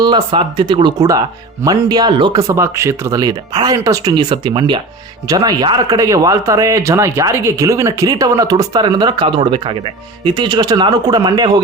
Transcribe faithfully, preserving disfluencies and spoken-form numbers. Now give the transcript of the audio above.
ಸಾಧ್ಯತೆಗಳು ಕೂಡ ಮಂಡ್ಯ ಲೋಕಸಭಾ ಕ್ಷೇತ್ರದಲ್ಲಿ ಇದೆ. ಬಹಳ ಇಂಟ್ರೆಸ್ಟಿಂಗ್ ಈ ಸರ್ತಿ ಮಂಡ್ಯ. ಜನ ಯಾರ ಕಡೆಗೆ ವಾಲ್ತಾರೆ, ಜನ ಯಾರಿಗೆ ಗೆಲುವಿನ ಕಿರೀಟವನ್ನು ತೊಡಿಸ್ತಾರೆ ಅನ್ನೋದನ್ನ ಕಾದು ನೋಡಬೇಕಾಗಿದೆ. ಇತ್ತೀಚೆಗಷ್ಟೇ ನಾನು ಕೂಡ ಮಂಡ್ಯ ಹೋಗಿ.